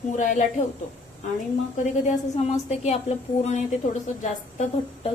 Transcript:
मुरायला ठेवतो आणि मग कधी कधी असं समजतं की आपलं पुरण आहे ते थोडंसं जास्त घट्ट.